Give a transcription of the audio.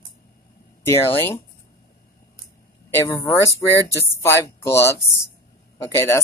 Deerling. A reverse rare, just 5 gloves. Okay, that's